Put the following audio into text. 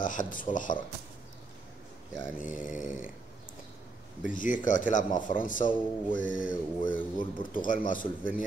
حدث ولا حرج. يعني بلجيكا هتلعب مع فرنسا والبرتغال مع سلوفينيا.